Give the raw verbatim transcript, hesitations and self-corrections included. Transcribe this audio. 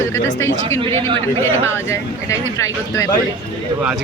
Kolkata style chicken biryani, mutton biryani পাওয়া যায়। এটা একদিন ট্রাই করতে হবে পরে। তবে আজকে।